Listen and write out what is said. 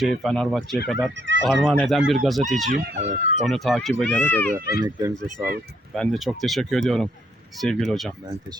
Fenerbahçe'ye kadar armağan eden bir gazeteciyim. Evet. Onu takip ederek. Size de emeklerinize sağlık. Ben de çok teşekkür ediyorum sevgili hocam. Ben teşekkür.